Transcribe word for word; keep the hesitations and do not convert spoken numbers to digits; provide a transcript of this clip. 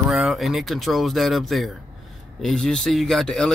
Around, and it controls that up there. As you see, you got the L